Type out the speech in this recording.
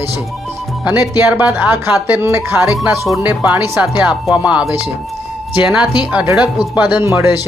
છે અને ત્યારબાદ આ ખાતરને ખારેકના છોડને પાણી સાથે આપવામાં આવે છે, જેનાથી અઢળક ઉત્પાદન મળે છે.